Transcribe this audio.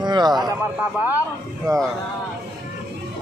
Ada martabak. Nah.